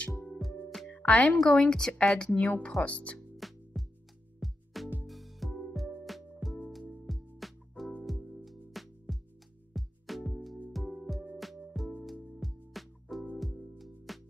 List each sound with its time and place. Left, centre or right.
0.4 s music: centre
0.9 s music: centre
1.4 s speech: centre
3.3 s music: centre